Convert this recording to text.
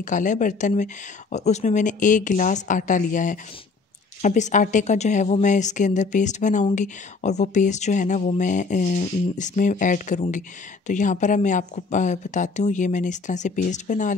निकाला है बर्तन में और उसमें मैंने एक गिलास आटा लिया है। अब इस आटे का जो है वो मैं इसके अंदर पेस्ट बनाऊंगी और वो पेस्ट जो है ना वो मैं इसमें ऐड करूंगी। तो यहाँ पर अब मैं आपको बताती हूँ, ये मैंने इस तरह से पेस्ट बना।